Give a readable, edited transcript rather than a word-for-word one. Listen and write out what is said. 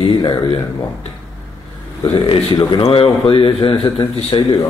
Y la guerrilla en el monte. Entonces, es decir, lo que no habíamos podido hacer en el 76 lo íbamos